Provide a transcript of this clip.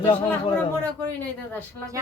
শালা হামরা মনে করি নাই দাদা, শালা।